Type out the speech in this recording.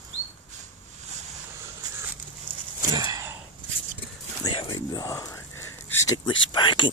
There we go. Stick this back in.